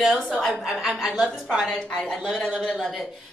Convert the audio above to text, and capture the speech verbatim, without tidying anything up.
Know, so I, I, I love this product. I, I love it, I love it, I love it.